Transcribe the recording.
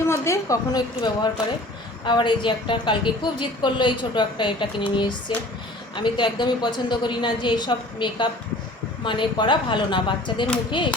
মধ্যে কখনো একটু ব্যবহার করে। আবার এই যে একটা কালকে খুব জিদ করলো, এই ছোটো একটা এটা কিনে নিয়ে এসছে। আমি তো একদমই পছন্দ করি না যে এইসব মেকআপ মানে করা ভালো না বাচ্চাদের মুখে।